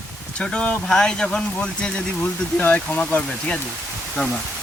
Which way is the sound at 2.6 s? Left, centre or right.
Left.